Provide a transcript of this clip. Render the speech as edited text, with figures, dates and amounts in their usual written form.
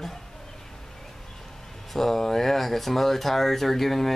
So yeah, I got some other tires that were given to me.